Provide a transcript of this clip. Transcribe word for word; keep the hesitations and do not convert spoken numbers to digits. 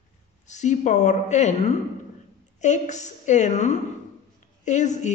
C power n x n is.